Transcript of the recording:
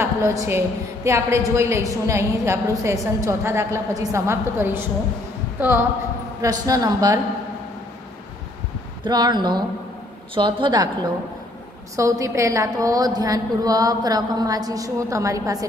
દાખલો છે તે આપણે જોઈ લઈશું ને અહીં આપણું સેશન ચોથા દાખલા પછી સમાપ્ત કરીશું. તો પ્રશ્ન નંબર 3નો ચોથો દાખલો. સૌથી પહેલાં તો ધ્યાનપૂર્વક રકમ વાંચીશું. તમારી પાસે.